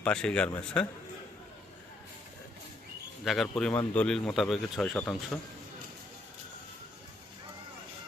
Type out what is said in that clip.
পাশেই গার্মেন্টস। হ্যাঁ, জায়গার পরিমাণ দলিল মোতাবেক 6 শতাংশ।